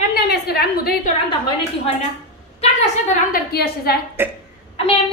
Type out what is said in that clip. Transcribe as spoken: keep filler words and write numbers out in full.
এমনি আমি আজকে রানবো, দেই তো রান্দা হয় নাকি হয় না। কাটার সাথে রান্দার কি আসে যায়? আমি।